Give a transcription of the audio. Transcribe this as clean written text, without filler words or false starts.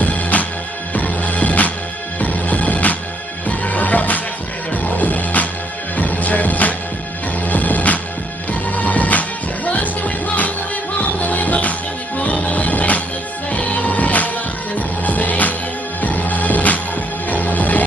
Here comes the next man. They're moving. Check, check. Push and we pull and we pull and we push and we pull and we play the same game. I'm just saying.